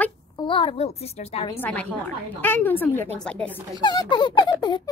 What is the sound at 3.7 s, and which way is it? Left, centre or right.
Speech, centre.